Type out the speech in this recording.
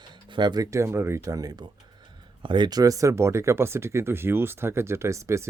ফ্যাব্রিকটাই আমরা রিটার্ন নেব। আর এই ড্রেসের বডি ক্যাপাসিটি কিন্তু হিউজ থাকে, যেটা।